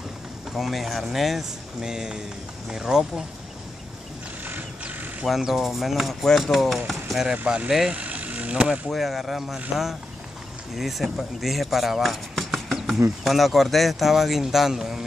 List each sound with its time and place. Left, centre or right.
0.5 s speech: centre
1.8 s speech: centre
5.5 s speech: centre
6.9 s a sound: centre
7.4 s speech: right
7.9 s vehicle: right
8.9 s speech: centre
12.7 s speech: centre